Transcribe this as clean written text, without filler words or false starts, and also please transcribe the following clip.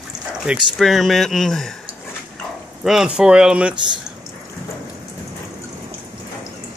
Experimenting. Run on 4 elements.